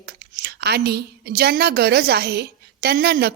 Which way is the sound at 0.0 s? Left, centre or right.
Right.